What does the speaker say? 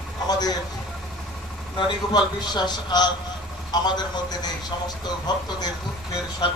আমাদের ননীগোপাল বিশ্বাস আর আমাদের মধ্যে নেই, সমস্ত ভক্তদের দুঃখের সাগর।